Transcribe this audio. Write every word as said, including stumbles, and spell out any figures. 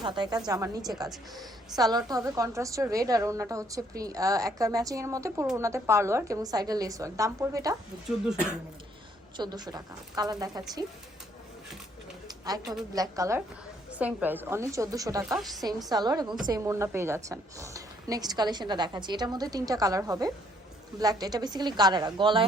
হাতায় কাজ, জামার নিচে কাজ। সালোয়ারটা হবে কন্ট্রাস্টের রেড আর ওড়নাটা হচ্ছে প্রি এক ম্যাচিং এর মধ্যে, পুরো ওড়নাতে পার্ল ওয়ার্ক এবং সাইডে লেস ওয়ার্ক। দাম পড়বে এটা চোদ্দোশো টাকা। চোদ্দোশো টাকা। কালার দেখাচ্ছি, আরেকটা হবে black colour, same price only চোদ্দোশো টাকা। সেম সালোয়ার এবং সেম ওড়না পেয়ে যাচ্ছেন। নেক্সট কালেকশনটা দেখাচ্ছি, এটার মধ্যে তিনটা কালার হবে। ব্ল্যাকটা এটা বেসিক্যালি গারারা গলায়।